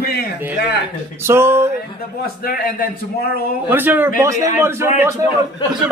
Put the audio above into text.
Yeah. So I'm the boss there, and then tomorrow. What is your boss name? What is your boss name? What is your